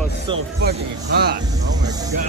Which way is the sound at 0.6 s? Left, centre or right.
Right.